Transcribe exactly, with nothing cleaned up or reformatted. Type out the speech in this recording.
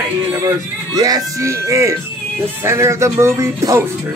Universe. Yes, she is the center of the movie poster.